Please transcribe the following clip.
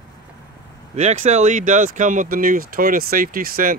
The XLE does come with the new Toyota Safety Sense.